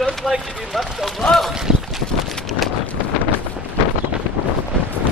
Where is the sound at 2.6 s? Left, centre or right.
Centre.